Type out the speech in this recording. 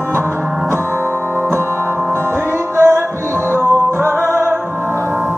Think that'd be alright.